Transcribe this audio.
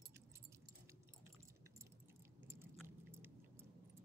(no speech)